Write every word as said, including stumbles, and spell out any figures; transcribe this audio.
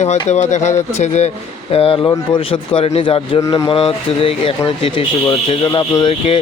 হয়তো বা দেখা যাচ্ছে যে লোন পরিশোধ করেনি, যার জন্য মনে হচ্ছে যে এখনই চিঠি ইস্যু করেছে। এই জন্য আপনাদেরকে।